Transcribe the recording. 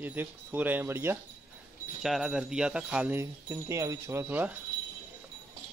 ये देख सो रहे हैं बढ़िया। चारा धर दिया था, खा लेते अभी थोड़ा थोड़ा।